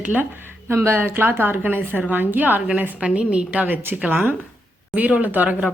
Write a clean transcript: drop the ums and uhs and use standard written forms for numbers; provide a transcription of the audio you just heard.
நம்ம cloth organiser வாங்கி organise பண்ணி நீட்டாக வச்சுக்கலாம். பீரோவில் திறக்கிற.